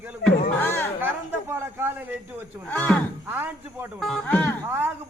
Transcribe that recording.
கறந்த பால காலையில எட்டு வச்சு ஆஞ்சு போட்டு ஆகு.